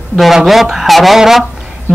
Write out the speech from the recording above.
درجات حرارة.